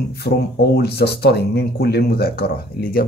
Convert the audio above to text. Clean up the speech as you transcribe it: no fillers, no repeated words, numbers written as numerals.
From all the studying، من كل المذاكرة. الإجابة.